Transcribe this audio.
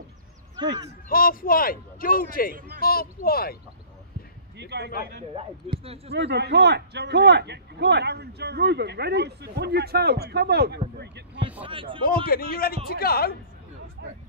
Halfway, Georgie, halfway. Ruben, Kai, Kai, Kai. Ruben, ready? On your toes, come on. Morgan, are you ready to go?